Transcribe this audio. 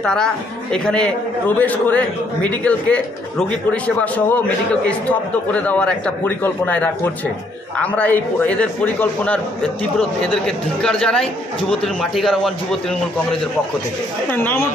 তারা এখানে প্রবেশ করে মেডিকেলকে রোগী পরিষেবা সহ মেডিকেলকে স্তব্ধ করে দেওয়ার একটা পরিকল্পনা এরা করছে। আমরা এদের পরিকল্পনার তীব্র এদেরকে ধিক্কার জানাই যুব তৃণমূল মাটিগাড়া 1 যুব তৃণমূল কংগ্রেসের পক্ষ থেকে।